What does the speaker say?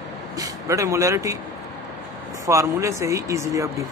बेटे मोलैरिटी फार्मूले से ही इजीली आप।